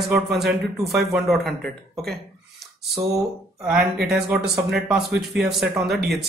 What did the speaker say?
Got 172.251.100. Okay, so and it has got a subnet mask which we have set on the DHCP.